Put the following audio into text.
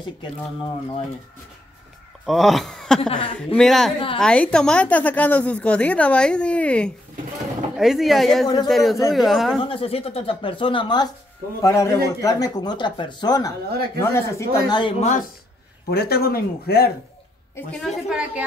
Así que no hay. Oh. Mira, ahí Tomás está sacando sus cositas, va, ahí sí. Ahí sí ya es criterio suyo, ajá. No necesito otra persona más para revolcarme con otra persona. No necesito a nadie más. Por eso tengo a mi mujer. Es que no sé para qué.